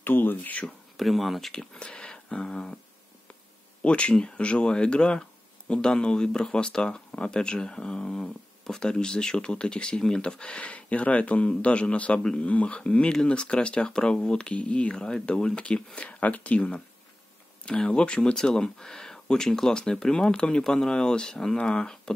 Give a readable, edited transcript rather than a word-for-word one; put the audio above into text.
туловищу приманочки. Очень живая игра у данного виброхвоста. Опять же, повторюсь, за счет вот этих сегментов. Играет он даже на самых медленных скоростях проводки и играет довольно-таки активно. В общем и целом, очень классная приманка, мне понравилась. Она